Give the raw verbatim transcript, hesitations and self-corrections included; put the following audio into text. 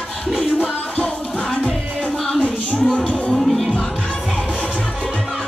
Me walk out on them and me sure turn me back. I say, chat to me back.